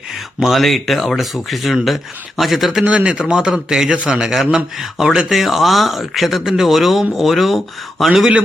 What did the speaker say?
മാലയിട്ട് അവിടെ സൂക്ഷിച്ചിട്ടുണ്ട്. ആ ചിത്രത്തിന് തന്നെ എത്രമാത്രം തേജസ്സാണ്. കാരണം അവിടുത്തെ ആ ക്ഷേത്രത്തിന്റെ ഓരോ ഓരോ അണുവിലും.